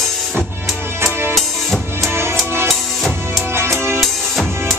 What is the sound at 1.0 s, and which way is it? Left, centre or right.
Music, right.